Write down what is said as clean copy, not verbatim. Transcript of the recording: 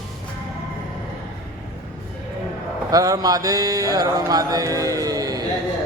Har Har Mahadev, Har Har Mahadev.